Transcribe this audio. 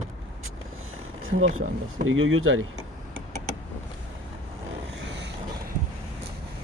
생각 없이 안 갔어. 요 자리.